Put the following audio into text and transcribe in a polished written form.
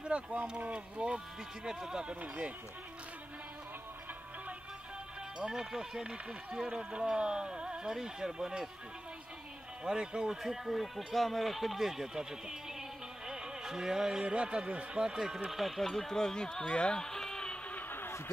Dracu, am vreo 8 biciclete, dacă nu 10. Am luat o semicursieră de la Sorin Șerbănescu. Are cauciucul cu cameră cât deget, atâta. Și e roata din spate, cred că a căzut roznit cu ea. Și